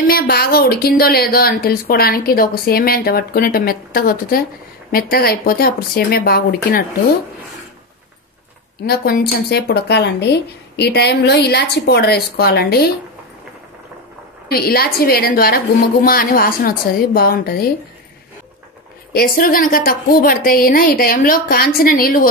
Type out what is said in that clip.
సేమియా బాగా ఉడికిందో లేదో అని తెలుసుకోవడానికి ఇది ఒక సేమియా అంటే పట్టుకుని ఇట్లా మెత్తగా ఒత్తితే మెత్తగా అయిపోతే అప్పుడు సేమియా బాగా ఉడికినట్టు. ఇంకా కొంచెం సేపు ఉడకాలండి. ఈ టైంలో ఇలాచి పౌడర్ వేసుకోవాలండి. ఇలాచి వేయడం ద్వారా గుమగుమ అని వాసన వస్తుంది, బాగుంటుంది. ఎసురు గనక తక్కువ పడితే అయినా ఈ టైంలో కాంచిన నీళ్లు.